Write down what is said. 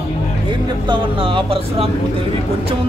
ఏం చెప్తావన్నా, ఆ పరశురాముకు తెలివి కొంచెం.